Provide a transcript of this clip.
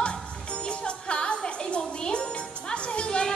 היא שלך ואגוזים? משהו לא.